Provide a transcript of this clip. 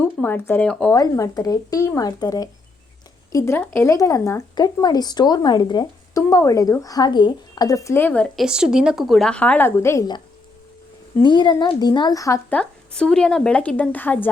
Soup ಮಾಡ್ತಾರೆ, oil ಮಾಡ್ತಾರೆ, tea ಮಾಡ್ತಾರೆ. ಇದರ ಎಲೆಗಳನ್ನು ಕಟ್ ಮಾಡಿ ಸ್ಟೋರ್ ಮಾಡಿದರೆ ತುಂಬ ಒಳ್ಳೆಯದು. ಹಾಗೆಯೇ ಅದರ ಫ್ಲೇವರ್ ಎಷ್ಟು ದಿನಕ್ಕೂ ಕೂಡ ಹಾಳಾಗೋದೇ ಇಲ್ಲ. ನೀರನ್ನು ದಿನಾಲು ಹಾಕ್ತಾ ಸೂರ್ಯನ ಬೆಳಕಿದ್ದಂತಹ.